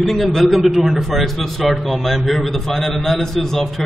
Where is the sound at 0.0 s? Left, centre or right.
Centre.